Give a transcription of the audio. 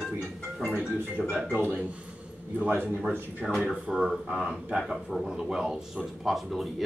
If we terminate usage of that building, utilizing the emergency generator for backup for one of the wells. So it's a possibility.